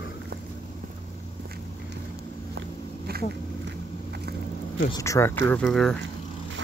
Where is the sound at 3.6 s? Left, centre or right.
Right.